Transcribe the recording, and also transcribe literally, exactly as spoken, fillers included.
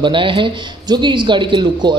बनाया है, जो कि इस गाड़ी के लुक को।